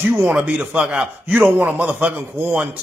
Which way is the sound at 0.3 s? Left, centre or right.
Right.